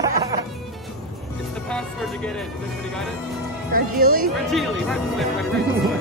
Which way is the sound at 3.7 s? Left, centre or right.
Right.